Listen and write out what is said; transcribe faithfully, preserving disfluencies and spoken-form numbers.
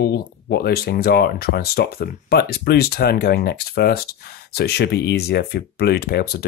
What those things are and try and stop them. But it's blue's turn going next first, so it should be easier for blue to be able to do.